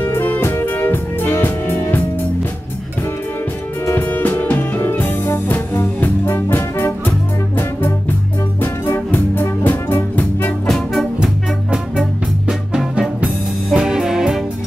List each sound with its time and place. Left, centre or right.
0.2 s music: left
4.0 s music: left
9.1 s music: left
10.7 s music: centre
11.1 s music: centre